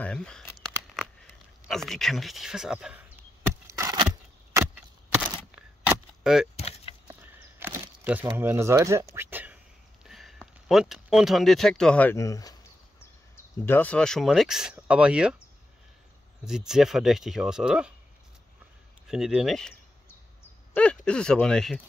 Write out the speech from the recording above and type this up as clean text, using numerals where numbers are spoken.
Also die kann richtig was ab. Das machen wir an der Seite. Und unter den Detektor halten. Das war schon mal nix, aber hier sieht sehr verdächtig aus, oder? Findet ihr nicht? Ist es aber nicht.